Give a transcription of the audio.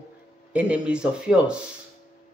Enemies of yours.